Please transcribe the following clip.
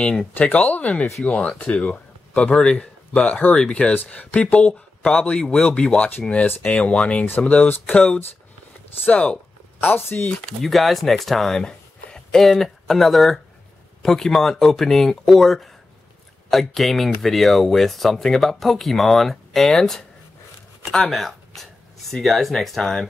Take all of them if you want to. But hurry, because people probably will be watching this and wanting some of those codes. So, I'll see you guys next time in another Pokemon opening or a gaming video with something about Pokemon. And I'm out. See you guys next time.